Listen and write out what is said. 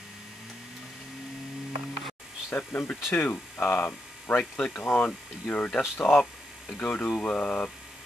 Step number two, right click on your desktop, go to